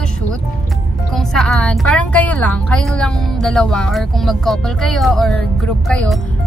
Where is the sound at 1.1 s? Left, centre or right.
Centre.